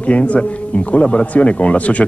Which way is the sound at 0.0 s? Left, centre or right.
Left.